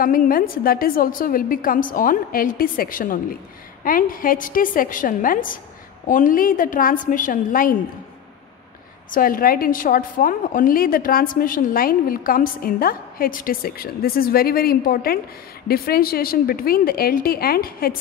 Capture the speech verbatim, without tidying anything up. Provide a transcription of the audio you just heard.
Coming means that is also will be comes on L T section only. And H T section means only the transmission line. So I'll write in short form, only the transmission line will comes in the H T section. This is very very important differentiation between the L T and H.